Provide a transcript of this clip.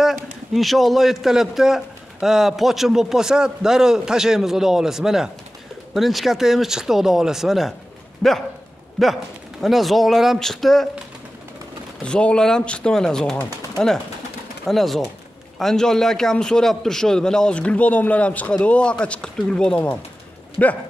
Inshaalloh ertalabda pochin bo'lib qolsa, darrov tashlaymiz, xudo xohlasa. Mana birinchi katagimiz chiqdi, xudo xohlasa. Mana. Beh, beh. Mana zog'lar ham chiqdi. Zog'lar ham chiqdi, mana zog' ham. Mana, mana zog'. Andijonlik akamiz so'rab turishadi. Mana hozir gulbodomlar ham chiqadi. O, aqa chiqibdi gulbodom ham. Beh.